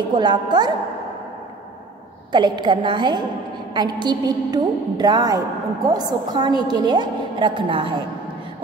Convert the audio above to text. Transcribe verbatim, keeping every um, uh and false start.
को लाकर कलेक्ट करना है and keep it to dry, उनको सुखाने के लिए रखना है।